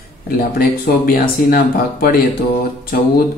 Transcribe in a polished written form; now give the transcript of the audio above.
એટલે આપણે 182ના ભાગ પાડીએ તો 14.